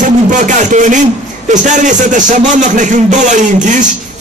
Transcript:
Fogunk plakátolni, és természetesen vannak nekünk dalaink is.